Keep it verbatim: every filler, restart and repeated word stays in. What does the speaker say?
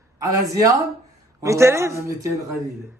على زيان؟ مئة ألف؟ مئتين قليله.